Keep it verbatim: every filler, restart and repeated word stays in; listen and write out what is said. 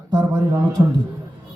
তার বাড়ি রামচণ্ডী।